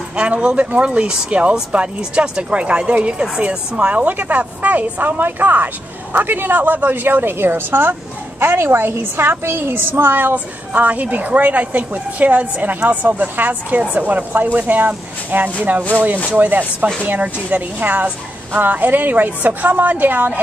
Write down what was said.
And a little bit more leash skills, but he's just a great guy. There, you can see his smile. Look at that face. Oh my gosh. How can you not love those Yoda ears, huh? Anyway, he's happy. He smiles. He'd be great, I think, with kids in a household that has kids that want to play with him and, you know, really enjoy that spunky energy that he has. At any rate, so come on down.